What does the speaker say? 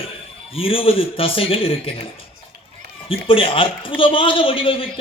20 தசைகள் இருக்கின்றன. இப்படி அற்புதமாக வடிவமைக்க.